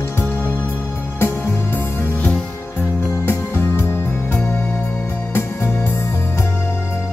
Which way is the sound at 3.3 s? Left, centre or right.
Left.